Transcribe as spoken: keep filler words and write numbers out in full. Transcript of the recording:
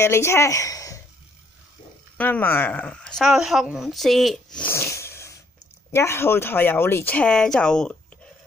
列車，啱啊！收到通知，一號台有列車就。